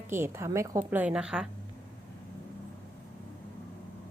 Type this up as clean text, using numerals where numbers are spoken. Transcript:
กลีบทำให้ครบเลยนะคะ